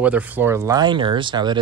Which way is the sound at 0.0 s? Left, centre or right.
Centre.